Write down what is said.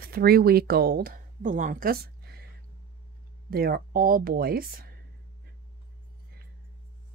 3-week-old Bolonkas. They are all boys.